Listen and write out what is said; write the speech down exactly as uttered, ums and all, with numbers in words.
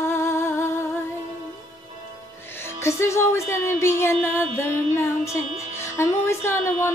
'Cause there's always gonna be another mountain. I'm always gonna wanna.